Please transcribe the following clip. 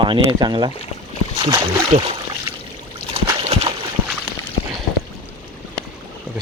पाणी आहे चांगला.